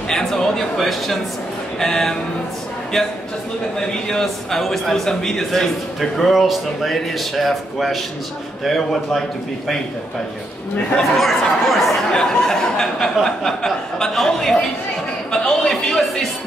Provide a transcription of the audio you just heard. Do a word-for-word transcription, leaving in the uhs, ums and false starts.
Answer all your questions, and yeah, just look at my videos. I always do some videos. Think the girls, the ladies have questions. They would like to be painted by you. Of course, of course. Yeah. But only if you, but only if you assist.